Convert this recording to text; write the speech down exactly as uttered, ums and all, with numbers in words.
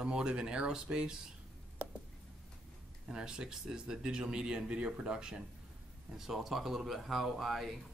Automotive and aerospace. And our sixth is the digital media and video production. And so I'll talk a little bit how I